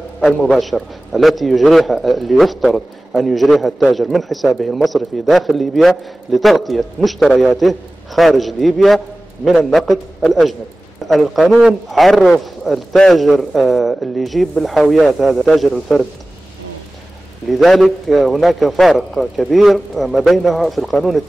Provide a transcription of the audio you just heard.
المباشرة التي يجريها، اللي يفترض أن يجريها التاجر من حسابه المصرفي داخل ليبيا لتغطية مشترياته خارج ليبيا من النقد الأجنبي. القانون عرف التاجر اللي يجيب الحاويات هذا تاجر الفرد، لذلك هناك فارق كبير ما بينها في القانون.